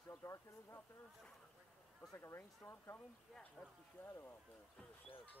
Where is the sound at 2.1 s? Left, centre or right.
Left.